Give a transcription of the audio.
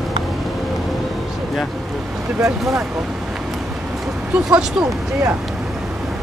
Nie. Ty byłaś w Monako. Tu, chodź tu, gdzie ja?